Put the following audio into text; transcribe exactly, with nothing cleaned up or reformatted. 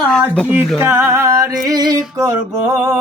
শিকারি করব।